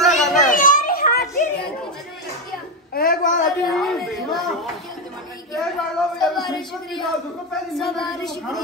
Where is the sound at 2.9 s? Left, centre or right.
Left.